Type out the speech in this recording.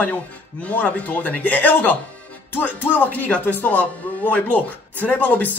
Mora biti ovdje negdje. E, evo ga! Tu je ova knjiga, to jest ovaj blok. Trebalo bi se